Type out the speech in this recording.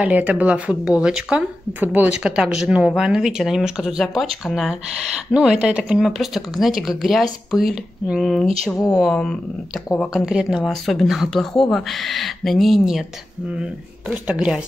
Далее это была футболочка. Футболочка также новая. Но видите, она немножко тут запачканная. Но это, я так понимаю, просто, как, знаете, как грязь, пыль. Ничего такого конкретного, особенного, плохого на ней нет. Просто грязь.